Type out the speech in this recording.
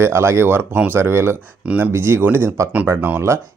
అలాగే work home సర్వేలు బిజీగా ఉండి దీన్ని పక్కన పెట్టడం వల్ల.